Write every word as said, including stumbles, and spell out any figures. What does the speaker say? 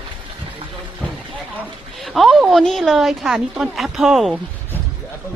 โอ้นี่เลยค่ะ นี่ต้นแอปเปิล